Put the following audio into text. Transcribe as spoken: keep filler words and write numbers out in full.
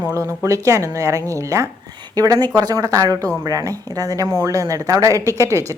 മോളൊന്നും കുളിക്കാനൊന്നും ഇറങ്ങിയില്ല. ഇവിടെ നിന്ന് കുറച്ചും കൂടെ താഴോട്ട് പോകുമ്പോഴാണ് ഇതതിന്റെ മുകളിൽ നിന്നെടുത്ത് അവിടെ ടിക്കറ്റ് വെച്ചിട്ടുണ്ട്.